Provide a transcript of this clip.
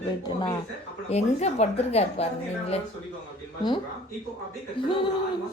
போயிட்டுனா எங்கே படுத்திருக்காரு பாருங்க நீங்களே. ம்.